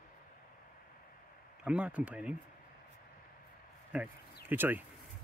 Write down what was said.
I'm not complaining. All right, hey Chili.